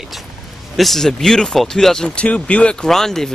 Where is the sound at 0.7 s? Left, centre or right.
Centre.